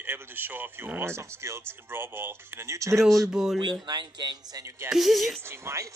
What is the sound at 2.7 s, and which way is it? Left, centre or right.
Speech, right.